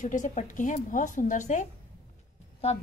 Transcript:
छोटे से पटके हैं, बहुत सुंदर से। तो आप।